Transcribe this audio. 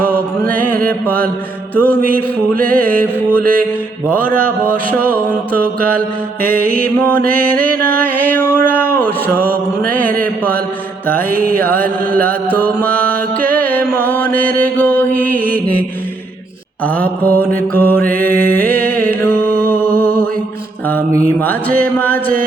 স্বপ্নের পাল, তুমি ফুলে ফুলে ভরা বসন্তকাল, এই মনের নায়ে ওরাও স্বপ্নের পাল। তাই আল্লাহ তোমাকে মনের গহীনে আপন করে লই। আমি মাঝে মাঝে।